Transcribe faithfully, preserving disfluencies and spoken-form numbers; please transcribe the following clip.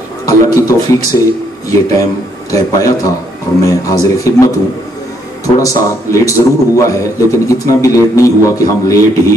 अल्लाह की तौफीक से ये टाइम तय पाया था और मैं हाजिर खिदमत हूँ। थोड़ा सा लेट ज़रूर हुआ है, लेकिन इतना भी लेट नहीं हुआ कि हम लेट ही।